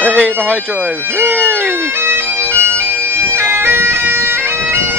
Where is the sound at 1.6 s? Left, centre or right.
Right.